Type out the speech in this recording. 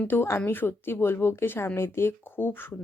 কিন্তু আমি সত্যি বলবো ওকে সামনে দিয়ে খুব সুন্দর।